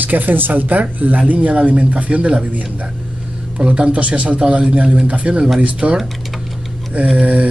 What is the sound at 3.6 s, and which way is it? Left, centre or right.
Speech, right.